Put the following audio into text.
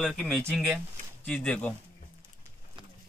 Colour की matching है, चीज देखो।